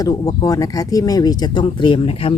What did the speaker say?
ดุอุปกรณ์นะคะ ที่แม่วีจะต้องเตรียมนะคะ